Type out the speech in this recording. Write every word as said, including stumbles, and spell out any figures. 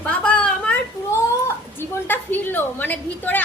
বাবা, আমার পুরো জীবনটা ফিরলো, মানে ভিতরে।